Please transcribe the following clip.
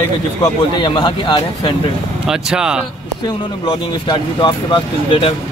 जिसको आप बोलते हैं यामाहा की RX 100। अच्छा। उससे उन्होंने ब्लॉगिंग स्टार्ट की। तो आपके पास ZF।